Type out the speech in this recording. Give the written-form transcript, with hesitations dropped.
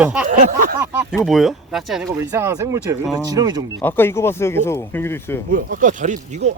이거 뭐예요? 낙지 아니고 뭐 이상한 생물체예요. 이것도 지렁이 종류. 아까 이거 봤어요, 계속. 여기도 있어요. 뭐야? 아까 다리 이거.